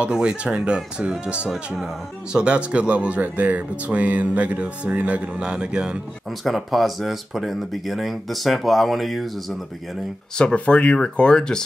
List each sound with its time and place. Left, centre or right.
0.0 s speech: centre
6.4 s speech: centre
10.3 s speech: centre